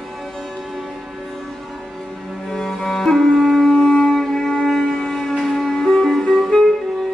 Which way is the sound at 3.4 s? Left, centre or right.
Centre.